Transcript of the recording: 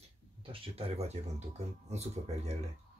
Uitați ce tare bate vântul, când îmi suflă pe.